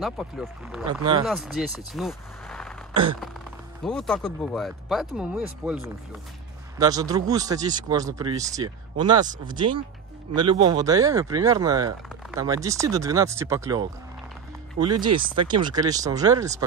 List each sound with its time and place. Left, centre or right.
0.0 s speech: centre
2.9 s gasp: centre
3.8 s speech: centre